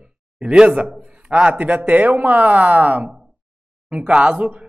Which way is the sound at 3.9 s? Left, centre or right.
Centre.